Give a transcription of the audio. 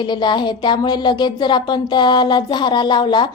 आहे, त्यामुळे लगेच जर आपण त्याला झारा लावला.